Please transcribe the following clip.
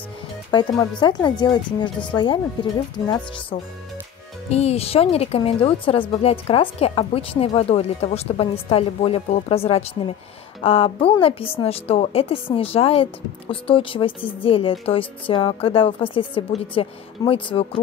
Поэтому обязательно делайте между слоями перерыв 12 часов. И еще не рекомендуется разбавлять краски обычной водой, для того, чтобы они стали более полупрозрачными. Было написано, что это снижает устойчивость изделия, то есть когда вы впоследствии будете мыть свою кружку,